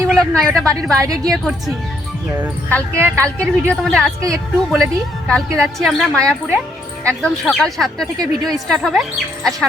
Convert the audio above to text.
Blog নয়, ওটা বাড়ির বাইরে গিয়ে করছি। কালকের ভিডিও তোমাদের আজকে একটু বলে দিই। কালকে যাচ্ছি আমরা মায়াপুরে, একদম সকাল 7টা থেকে ভিডিও স্টার্ট হবে আর সারা।